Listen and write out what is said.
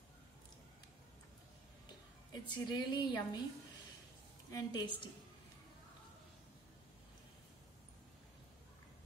It's really yummy and tasty.